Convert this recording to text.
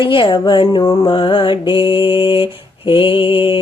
ಮಾಡೆ. ಹೇ.